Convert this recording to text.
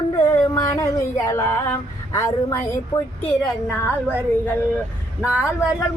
மனைவிகளாம் அருமை புத்திரர் நால்வர்கள். நால்வர்கள்.